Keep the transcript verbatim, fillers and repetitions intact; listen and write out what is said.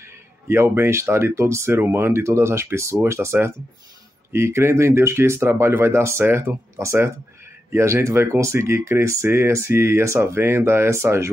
E ao bem-estar de todo ser humano, de todas as pessoas, tá certo? E crendo em Deus que esse trabalho vai dar certo, tá certo? E a gente vai conseguir crescer esse, essa venda, essa ajuda.